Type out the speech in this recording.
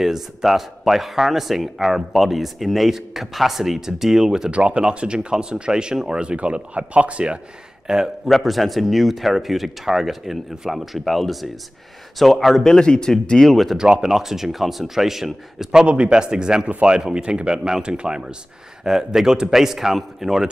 Is that by harnessing our body's innate capacity to deal with a drop in oxygen concentration, or as we call it, hypoxia, represents a new therapeutic target in inflammatory bowel disease. So our ability to deal with a drop in oxygen concentration is probably best exemplified when we think about mountain climbers. They go to base camp in order